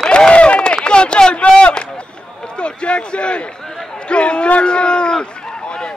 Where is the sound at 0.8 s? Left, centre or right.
Left.